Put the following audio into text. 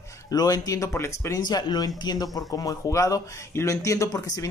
Lo entiendo por la experiencia, lo entiendo por cómo he jugado y lo entiendo porque se viene.